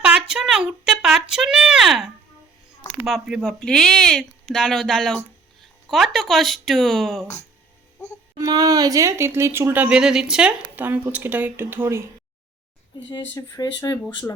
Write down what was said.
পারছো না, উঠতে পারছো না? বাপরে বাপরে, দাঁড়াও দাঁড়াও, কত কষ্ট। মা এই যে তিতলির চুলটা বেঁধে দিচ্ছে, তো আমি পুচকিটাকে একটু ধরি। এসে এসে ফ্রেশ হয়ে বসলাম।